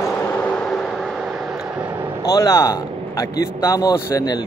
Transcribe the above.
Hola, aquí estamos en el